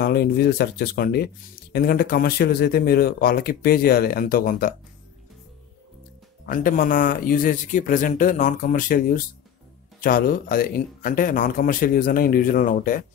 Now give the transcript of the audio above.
దానిలో individual select చేసుకోండి. ఎందుకంటే కమర్షియల్ యూజ్ అయితే మీరు వాళ్ళకి పే చేయాలి ఎంతో కొంత. అంటే మన యూసేజ్కి present non commercial use చాలు. అదే అంటే non commercial use అయినా ఇండివిజువల్ ఒకటే.